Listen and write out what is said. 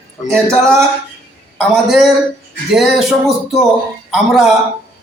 এছাড়া আমাদের যে সমস্ত আমরা।